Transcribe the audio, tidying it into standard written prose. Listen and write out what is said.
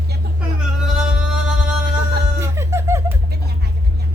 เจ็บทั้งปวด เป็นอย่างไรจะเป็นอย่าง